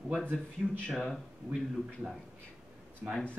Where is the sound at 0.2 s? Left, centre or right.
Left.